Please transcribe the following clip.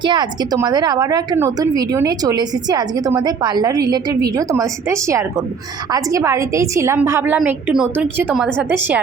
আজকে তোমাদের আবারও একটা নতুন ভিডিও নিয়ে চলে এসেছি। আজকে তোমাদের parlour related video তোমাদের সাথে শেয়ার করব। আজকে বাড়িতেই ছিলাম, ভাবলাম একটু নতুন কিছু তোমাদের সাথে শেয়ার।